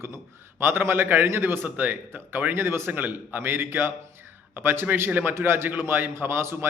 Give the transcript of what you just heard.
മാത്രമല്ല, കഴിഞ്ഞ ദിവസങ്ങളിൽ അമേരിക്ക പശ്ചിമേഷ്യയിലെ മറ്റു രാജ്യങ്ങളുമായും ഹമാസുമായും